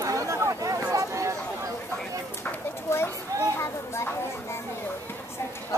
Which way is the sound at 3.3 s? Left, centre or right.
Right.